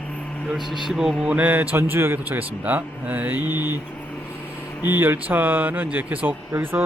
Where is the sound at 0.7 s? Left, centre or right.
Centre.